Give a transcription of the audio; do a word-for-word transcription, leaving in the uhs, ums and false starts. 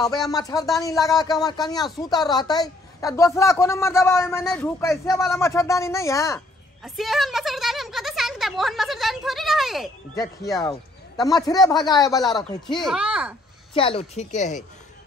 अब मच्छरदानी लगा के हमर कनिया सुतल रहतै त दोसरा कोनो मर्दबा ओहिमे नहीं ढुकै, से वाला मच्छरदानी नहीं है। से हम मच्छरदानी हम कतऽ से आनि देब, ओहन मच्छरदानी थोड़ी रहे। देखियौ त मच्छरे भगाए वाला रखै छी। हाँ। चलू ठीके है।